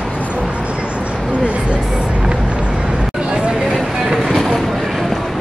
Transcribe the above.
What is this?